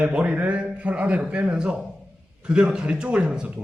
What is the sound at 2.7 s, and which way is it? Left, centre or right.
Speech, centre.